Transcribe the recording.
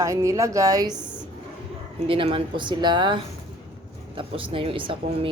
Nila, guys. Hindi naman po sila. Tapos na yung isa kong.